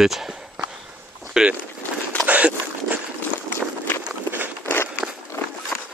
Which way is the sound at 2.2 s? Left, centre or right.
Right.